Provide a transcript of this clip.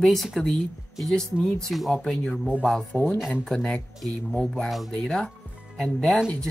Basically, you just need to open your mobile phone and connect a mobile data, and then you just